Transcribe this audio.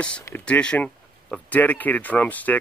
This edition of Dedicated Drumstick.